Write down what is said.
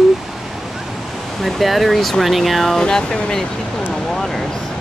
My battery's running out. Not very many people in the waters.